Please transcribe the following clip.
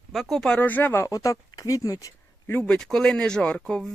Бакопа рожева отак квітнуть любить, коли не жарко.